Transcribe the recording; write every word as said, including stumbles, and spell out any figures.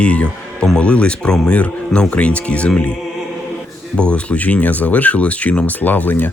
Помолились про мир на українській землі. Богослужіння завершилось чином славлення.